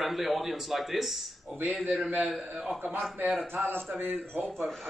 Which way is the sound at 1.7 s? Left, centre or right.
Right.